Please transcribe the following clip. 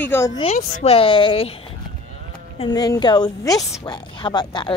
We go this way and then go this way. How about that?